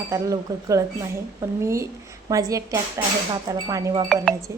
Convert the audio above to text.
भाताला लवकर कळत नाही, पण मी माझी एक टॅक्ट आहे भाताला पाणी वापरण्याची.